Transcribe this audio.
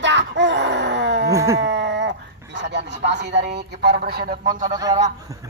Bisa diantisipasi dari kiper Borussia Dortmund, saudara-saudara.